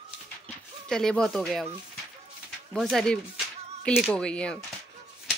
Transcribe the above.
चलिए बहुत हो गया, अब बहुत सारी क्लिक हो गई है।